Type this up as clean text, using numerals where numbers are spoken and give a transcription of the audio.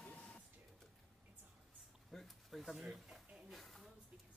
Do. It's a hard stop. Are you coming in? And it glows because.